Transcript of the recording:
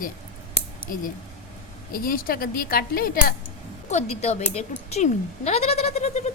এই যে এই জিনিসটাকে দিয়ে কাটলে এটা করে দিতে হবে, এটা একটু ট্রিমিং। দাঁড়া দাঁড়া দাঁড়া দাঁড়া।